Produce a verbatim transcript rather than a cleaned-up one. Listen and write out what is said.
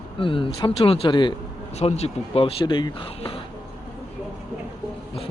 음, 삼천 원짜리 선지국밥 시래기.